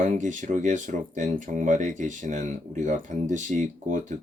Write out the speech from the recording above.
요한계시록에 수록된 종말의 계시는 우리가 반드시 읽고